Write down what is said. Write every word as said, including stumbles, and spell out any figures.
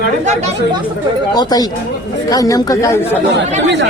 ओ ताई, काय नेमकं काय झालं?